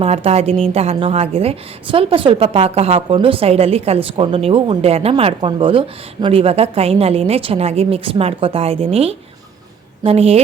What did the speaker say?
ಮಾಡ್ತಾ ಇದ್ದೀನಿ ಅಂತ ಅನ್ನೋ ಹಾಗಿದ್ರೆ ಸ್ವಲ್ಪ ಸ್ವಲ್ಪ ಪಾಕ ಹಾಕ್ಕೊಂಡು ಸೈಡಲ್ಲಿ ಕಲಿಸ್ಕೊಂಡು ನೀವು ಉಂಡೆಯನ್ನು ಮಾಡ್ಕೊಳ್ಬೋದು. ನೋಡಿ, ಇವಾಗ ಕೈನಲ್ಲಿನೇ ಚೆನ್ನಾಗಿ ಮಿಕ್ಸ್ ಮಾಡ್ಕೋತಾ ಇದ್ದೀನಿ. ನಾನು.